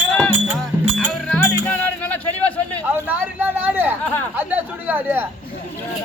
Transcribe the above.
அவர் நாடு என்ன நாடு நல்லா தெளிவா சொல்லு. அவர் நாடு என்ன நாடு? அதான் சுடுகாடு.